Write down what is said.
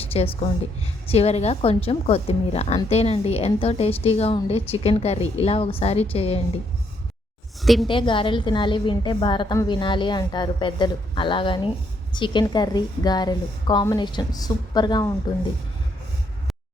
చేసుకోండి. చివరిగా కొంచెం కొత్తిమీర. అంతేనండి, ఎంతో టేస్టీగా ఉండే చికెన్ కర్రీ ఇలా ఒకసారి చేయండి. తింటే గారెలు తినాలి, వింటే భారతం వినాలి అంటారు పెద్దలు. అలాగని చికెన్ కర్రీ గారెలు కాంబినేషన్ సూపర్గా ఉంటుంది.